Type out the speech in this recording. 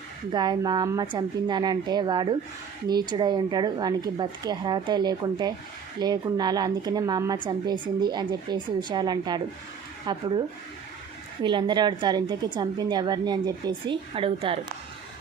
Guy మా అమ్మ చంపిందనంటే వాడు నీచుడై ఉంటాడు, వానికి బతికే అర్హత లేకుండా అందుకనే మా అమ్మ చంపేసింది అని చెప్పేసి విశాల్ అంటాడు. అప్పుడు వీళ్ళందరూ అడుగుతారు, ఇంతకీ చంపింది ఎవరిని అని చెప్పేసి అడుగుతారు.